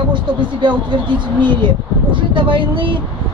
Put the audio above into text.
Того, чтобы себя утвердить в мире. Уже до войны.